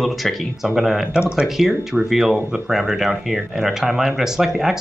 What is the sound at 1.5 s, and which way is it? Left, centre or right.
Speech, centre.